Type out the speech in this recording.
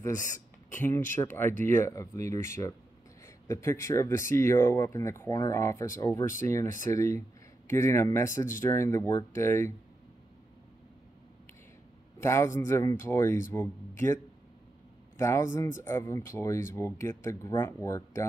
This kingship idea of leadership. The picture of the CEO up in the corner office overseeing a city, getting a message during the workday. Thousands of employees will get the grunt work done.